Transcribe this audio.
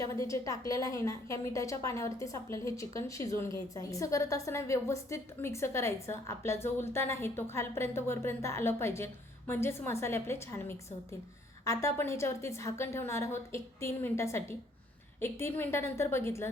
त्यामध्ये जे टाकलेलं आहे ना, ह्या मिठाच्या पाण्यावरतीच आपल्याला हे चिकन शिजवून घ्यायचं आहे. मिक्स करत असताना व्यवस्थित मिक्स करायचं. आपला जो उलतान आहे तो खालपर्यंत वरपर्यंत आलं पाहिजे, म्हणजेच मसाले आपले छान मिक्स होतील. आता आपण ह्याच्यावरती झाकण ठेवणार आहोत एक 3 मिनिटासाठी. एक 3 मिनिटानंतर बघितलं.